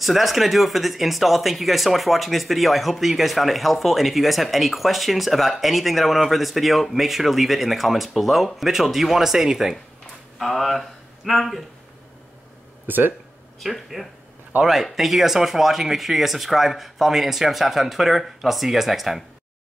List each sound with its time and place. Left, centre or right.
0.0 s speech: centre
10.4 s speech: centre
12.8 s speech: right
13.6 s speech: centre